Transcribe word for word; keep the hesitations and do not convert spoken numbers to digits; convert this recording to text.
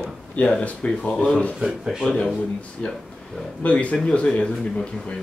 Yeah, the spray for all It's from the pet, pet shop. all their wounds. Yup. Yeah. But recently also it hasn't been working for him.